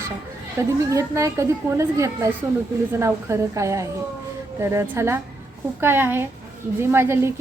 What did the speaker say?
कधी मी घेत नाही, कधी कोणच घेत नाही सोनू पिलूचं नाव खरं काय आहे. तर चला, खूप काय आहे जी माझ्या लेकी.